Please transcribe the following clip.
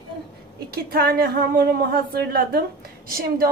İki tane hamurumu hazırladım. Şimdi